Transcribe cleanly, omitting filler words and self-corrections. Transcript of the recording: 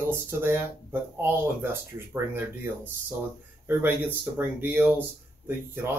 To that, but all investors bring their deals. So everybody gets to bring deals. They can all